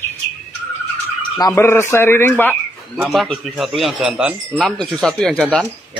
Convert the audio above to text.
Number seri ring, Pak. 671 yang jantan. 671 yang jantan.